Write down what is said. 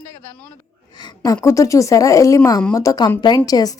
నా కూతురు చూసారా, వెళ్ళి మా అమ్మతో కంప్లైంట్ చేస్తుంది.